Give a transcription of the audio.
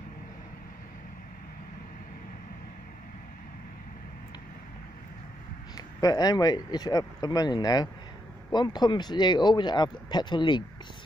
But anyway, it's up and running now. One problem is they always have petrol leaks.